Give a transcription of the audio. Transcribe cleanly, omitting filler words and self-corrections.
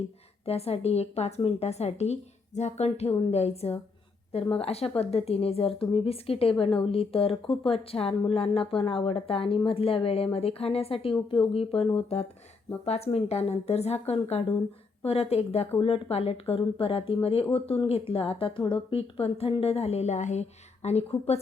त्यासाठी एक 5 मिनटासाठी झाकण ठेवून द्यायचं. तर मग अशा पद्धतीने जर तुम्ही बिस्किटे बनवली तर खूपच छान, मुलांना पण आवडतात आणि मधल्या वेळेमध्ये खाण्यासाठी उपयोगी पण होतात. मग 5 मिनटानंतर झाकण काढून परत एकदा उलटपालट करून परातीमध्ये ओतून घेतलं. आता थोडं पीठ पण थंड झालेलं आहे आणि खूपच.